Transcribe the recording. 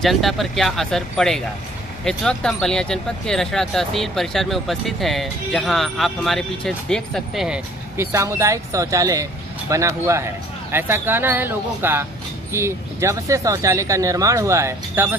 जनता पर क्या असर पड़ेगा। इस वक्त हम बलिया जनपद के रसड़ा तहसील परिसर में उपस्थित हैं, जहां आप हमारे पीछे देख सकते हैं कि सामुदायिक शौचालय बना हुआ है। ऐसा कहना है लोगों का कि जब से शौचालय का निर्माण हुआ है तब।